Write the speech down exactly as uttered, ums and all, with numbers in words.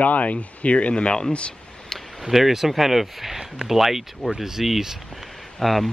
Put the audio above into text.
Dying here in the mountains. There is some kind of blight or disease. Um,